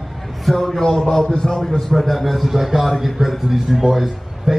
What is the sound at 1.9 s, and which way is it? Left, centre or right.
Speech, centre.